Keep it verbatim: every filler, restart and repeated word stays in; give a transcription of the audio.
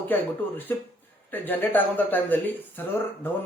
Okay ಆಗಿಬಿಟ್ಟು receipt generate ಆಗುವಂಥ ಟೈಮ್ದಲ್ಲಿ server down.